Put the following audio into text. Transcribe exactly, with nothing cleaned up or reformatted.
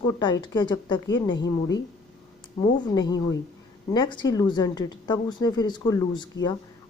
को टाइट किया जब तक ये नहीं मुड़ी, मूव नहीं हुई। Next he loosened it, तब उसने फिर इसको लूज़ किया।